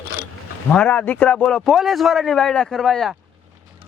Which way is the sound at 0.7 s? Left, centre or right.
Centre.